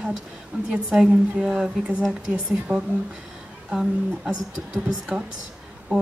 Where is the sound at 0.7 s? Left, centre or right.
Centre.